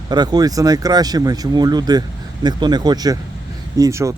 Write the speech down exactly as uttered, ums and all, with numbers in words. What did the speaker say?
Рахуються найкращими, чому люди ніхто не хоче іншого.